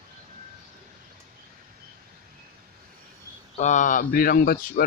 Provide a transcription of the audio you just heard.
A·brirangba chu·a.